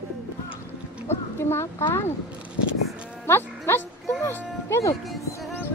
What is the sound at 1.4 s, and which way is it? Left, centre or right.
Speech, left.